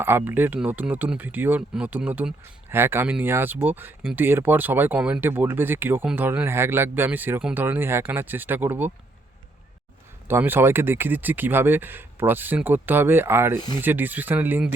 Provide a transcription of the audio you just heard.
Update, নতুন নতুন video, নতুন নতুন হ্যাক আমি নিয়ে আসবো। কিন্তু এরপর সবাই কমেন্টে বলবে যে কীরকম ধরনের হ্যাক লাগবে, আমি সেরকম ধরনেরই হ্যাক আনার চেষ্টা করব। তো আমি সবাইকে দেখিয়ে দিচ্ছি কীভাবে প্রসেসিং করতে হবে, আর নিচে ডিসক্রিপশানে লিঙ্ক।